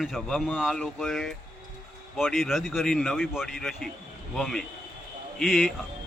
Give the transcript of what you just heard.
સભામાં આ લોકોએ બોડી રદ કરી નવી બોડી રચી ગોમે. એ.